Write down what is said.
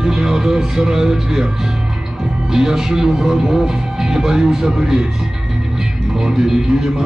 Меда сырая твердь. Я шлю врагов, не боюсь одуреть. Но береги.